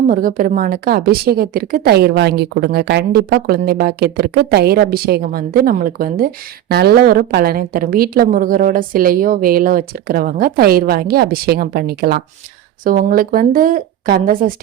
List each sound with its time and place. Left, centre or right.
0.1 s a woman's voice: right